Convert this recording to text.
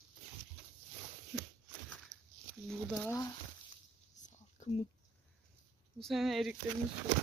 Bu da salkımı. Bu sene eriklerimiz çok.